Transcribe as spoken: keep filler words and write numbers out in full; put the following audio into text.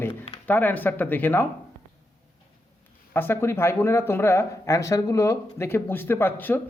তার অ্যান্সারটা দেখে নাও। আশা করি ভাই বোনেরা, তোমরা অ্যান্সারগুলো দেখে বুঝতে পারছো।